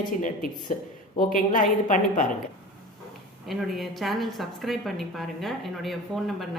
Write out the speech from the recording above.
சின்ன டிப்ஸு, ஓகேங்களா? இது பண்ணி பாருங்கள். என்னுடைய சேனல் சப்ஸ்கிரைப் பண்ணி பாருங்கள். என்னுடைய ஃபோன் நம்பர்.